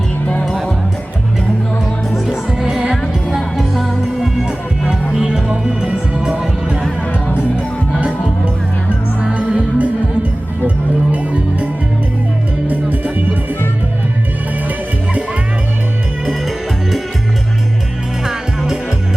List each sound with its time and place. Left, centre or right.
0.4 s music: centre
2.2 s music: centre
3.3 s music: centre
9.3 s music: right
11.1 s music: right
18.3 s music: centre